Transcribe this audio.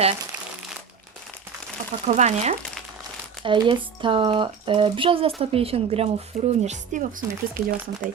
Opakowanie. Jest to brzoza 150 gramów, również z Tibo. W sumie wszystkie dzieła są tutaj.